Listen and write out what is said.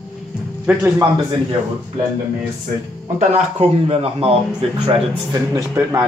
Wirklich mal ein bisschen hier rückblendemäßig. Und danach gucken wir nochmal, ob wir Credits finden. Ich bilde mir ein.